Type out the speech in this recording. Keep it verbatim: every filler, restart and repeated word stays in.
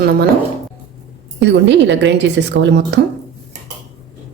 మనం. ఇదిగోండి, ఇలా గ్రైండ్ చేసేసుకోవాలి మొత్తం.